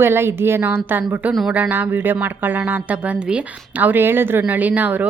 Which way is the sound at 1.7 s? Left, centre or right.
Right.